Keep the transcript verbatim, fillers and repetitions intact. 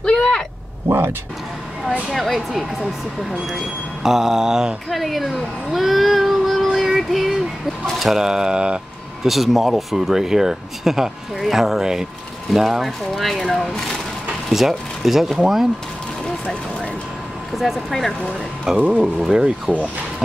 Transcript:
Look at that. What? Oh, I can't wait to eat because I'm super hungry. Uh, Kind of getting a little, little irritated. Ta-da! This is model food right here. All right. Now, Hawaiian on. Is that is that Hawaiian? It is like Hawaiian because it has a pineapple in it. Oh, very cool.